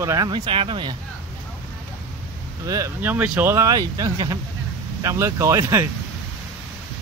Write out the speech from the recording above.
បុរាណវិញស្អាតហ្នឹងវាខ្ញុំវាជ្រុលហើយអញ្ចឹងចាំលើកក្រោយទៅ។